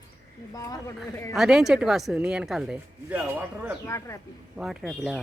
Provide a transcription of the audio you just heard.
అదేం చెట్టు వాసు నీ వెనకాలది? ఇదే water. Water apple. Water యాపిలా?